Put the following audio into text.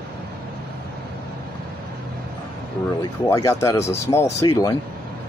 Really cool. I got that as a small seedling.